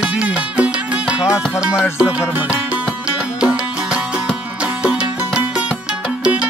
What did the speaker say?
بی، خاص فرمائش ظفر مری۔